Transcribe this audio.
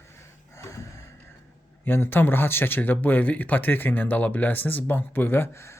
Yəni tam rahat şəkildə bu evi ipoteka ilə də ala bilərsiniz. Bank bu evə.